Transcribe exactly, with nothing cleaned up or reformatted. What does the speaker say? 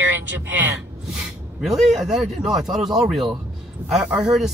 In Japan. Really? I thought I didn't know. I thought it was all real. I, I heard it's.